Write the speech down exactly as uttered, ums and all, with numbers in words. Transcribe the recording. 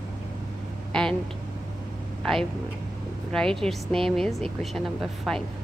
and I write its name is equation number five.